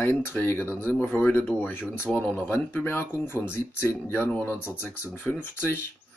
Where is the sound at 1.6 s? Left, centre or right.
Left.